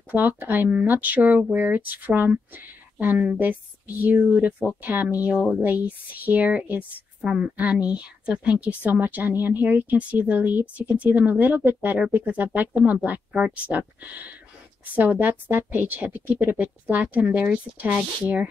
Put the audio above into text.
clock. I'm not sure where it's from. And this beautiful cameo lace here is from Annie. So thank you so much, Annie. And here you can see the leaves. You can see them a little bit better because I backed them on black cardstock. So that's that page. Had to keep it a bit flat, and there is a tag here.